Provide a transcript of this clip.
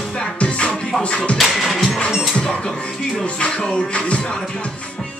Fact that some people still think that they know him, but fuck him. He knows the code. It's not about.